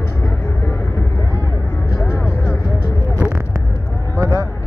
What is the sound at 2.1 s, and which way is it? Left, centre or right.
Vehicle, left.